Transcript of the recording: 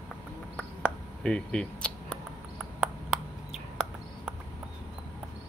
Hi, hi.